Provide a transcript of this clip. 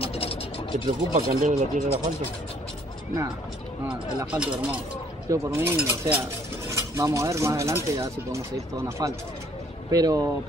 ¿Te preocupa cambiar de la tierra al asfalto? Nada, el asfalto es hermoso. Yo por mí, o sea, vamos a ver más adelante a ver si podemos seguir todo en asfalto. Pero